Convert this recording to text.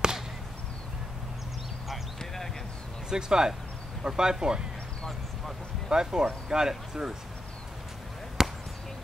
All right, say that again slower. 6-5 or 5-4. 5-4. Got it. Service.